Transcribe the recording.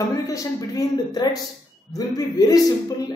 Communication between the threads will be very simple.